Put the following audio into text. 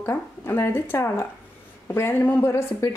അതായത് ചാള. അപ്പോൾ ഞാൻ ഇതിന് മുമ്പ് റെസിപ്പി.